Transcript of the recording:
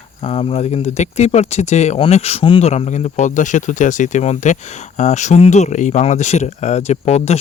আমরা কিন্তু দেখতেই পাচ্ছি যে অনেক সুন্দর, আমরা কিন্তু পদ্মা সেতুতে আছি ইতিমধ্যে। সুন্দর এই বাংলাদেশের যে পদ্মা।